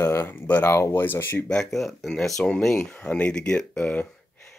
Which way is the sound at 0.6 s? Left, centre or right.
Left.